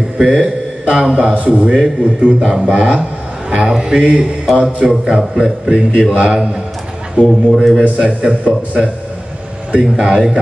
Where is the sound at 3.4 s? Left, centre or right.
Right.